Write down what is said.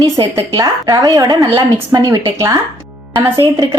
சேர்த்துக்கலாம். ரவையோட நல்லா மிக்ஸ் பண்ணி விட்டுக்கலாம். நம்ம சேர்த்துருக்கிற